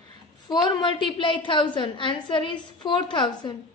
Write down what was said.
4 multiply 1000, answer is 4000.